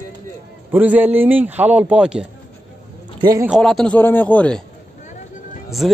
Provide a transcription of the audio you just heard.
150 ming halol poki. Texnik holatini so'ramay qo'ying.